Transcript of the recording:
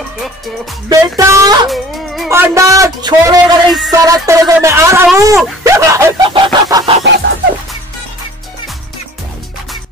बेटा पांडा छोड़ेगा नहीं साला तेरे को, मैं आ रहा हूँ।